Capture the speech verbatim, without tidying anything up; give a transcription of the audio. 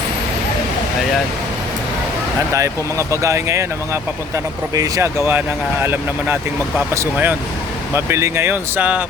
Ayan. Ayan, tayo po mga bagahe ngayon, ang mga papunta ng probinsya, gawa ng ah, alam naman nating magpapasko ngayon. Mabili ngayon sa